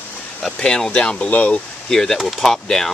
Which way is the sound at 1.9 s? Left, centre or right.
Centre.